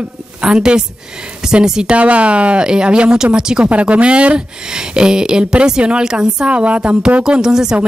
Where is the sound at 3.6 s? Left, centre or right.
Right.